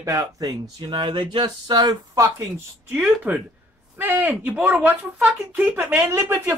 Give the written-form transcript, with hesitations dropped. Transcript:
About things, you know, they're just so fucking stupid. Man, you bought a watch, well, fucking keep it, man. Live with your